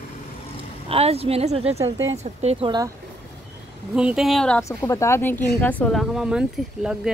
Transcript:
आज मैंने सोचा चलते हैं छत पे, थोड़ा घूमते हैं और आप सबको बता दें कि इनका 16वां मंथ लग गया।